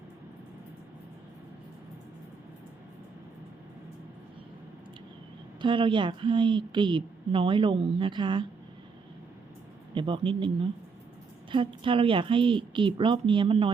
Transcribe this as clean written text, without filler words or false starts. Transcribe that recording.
ถ้าเราอยากให้กลีบน้อยลงนะคะ เดี๋ยวบอกนิดนึงเนาะ ถ้าเราอยากให้กลีบรอบนี้มันน้อย